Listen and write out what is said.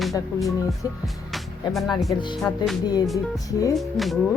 কুড়িয়ে নিয়েছি। এবার নারকেলের সাথে দিয়ে দিচ্ছি গুড়।